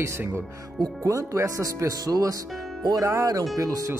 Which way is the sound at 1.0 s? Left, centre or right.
Right.